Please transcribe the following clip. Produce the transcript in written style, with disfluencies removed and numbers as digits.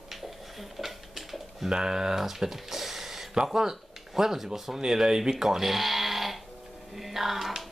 Ma aspetta. Ma qua non si possono unire i picconi? No.